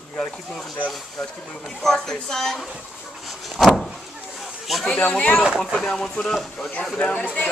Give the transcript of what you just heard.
You gotta keep moving, Devin. You gotta keep moving. Keep working, son. One foot down, one foot up, one foot down, one foot up. One foot down, one foot down.